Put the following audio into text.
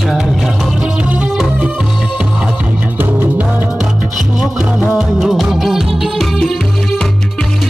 아직도 날 추억하나요?